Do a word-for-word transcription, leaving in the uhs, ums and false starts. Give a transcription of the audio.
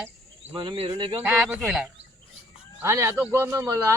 મને મેરું નહીં ગમતું. આ બધું લાય. હાલે આ તો ગોમમાં મળે.